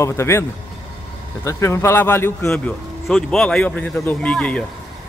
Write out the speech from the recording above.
Tá vendo? Já tá se preparando pra lavar ali o câmbio, ó. Show de bola aí o apresentador Mig aí, ó.